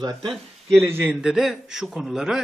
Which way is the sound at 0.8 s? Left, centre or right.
Right.